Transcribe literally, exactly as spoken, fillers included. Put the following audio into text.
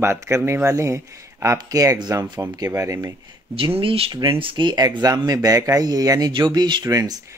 बात करने वाले हैं आपके एग्ज़ाम फॉर्म के बारे में। जिन भी स्टूडेंट्स की एग्ज़ाम में बैक आई है, यानी जो भी स्टूडेंट्स।